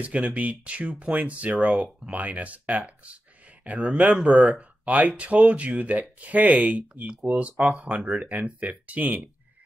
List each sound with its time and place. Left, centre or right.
0.0 s speech: right